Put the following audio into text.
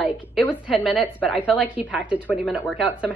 Like, it was 10 minutes, but I felt like he packed a 20-minute workout somehow.